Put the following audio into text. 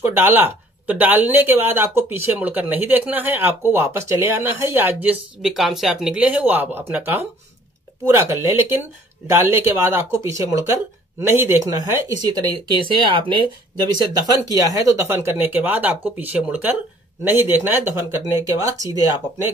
को डाला तो डालने के बाद आपको पीछे मुड़कर नहीं देखना है, आपको वापस चले आना है या जिस भी काम से आप निकले हैं वो आप अपना काम पूरा कर ले, लेकिन डालने के बाद आपको पीछे मुड़कर नहीं देखना है। इसी तरीके से आपने जब इसे दफन किया है तो दफन करने के बाद आपको पीछे मुड़कर नहीं देखना है। दफन करने के बाद सीधे आप अपने।